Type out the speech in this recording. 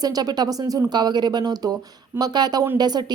बेसनच्या पिठापासून झुणका वगैरे बनवतो. मग काय आता उंड्यासाठी.